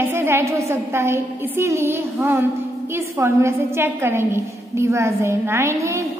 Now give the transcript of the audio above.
कैसे राइट हो सकता है, इसीलिए हम इस फॉर्मूला से चेक करेंगे। डिवाइजर 9 है।